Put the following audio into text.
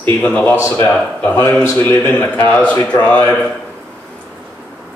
Even the loss of the homes we live in, the cars we drive.